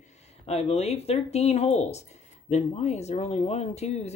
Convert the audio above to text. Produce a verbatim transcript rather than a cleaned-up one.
I believe. thirteen holes. Then why is there only one, two,